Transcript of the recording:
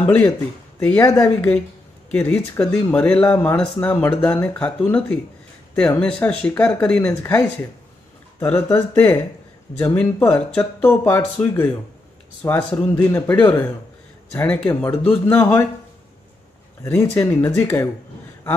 સાંભળી હતી તે યાદ આવી ગઈ કે રીંછ કદી મરેલા માણસના મડદાને ખાતું નથી, તે હંમેશા શિકાર કરીને જ ખાય છે. તરત જ તે જમીન પર ચત્તો પાટ સૂઈ ગયો. શ્વાસ રૂંધીને પડ્યો રહ્યો, જાણે કે મળદું જ ન હોય. રીંછ એની નજીક આવ્યું.